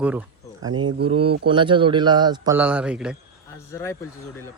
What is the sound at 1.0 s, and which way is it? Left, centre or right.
Speech, centre.